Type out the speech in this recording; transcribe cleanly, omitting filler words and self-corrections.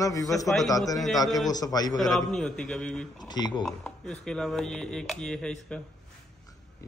Viewers को बताते रहें ताकि वो सफाई वगैरह खराब नहीं होती कभी भी। ठीक हो गया। इसके अलावा ये एक ये है इसका।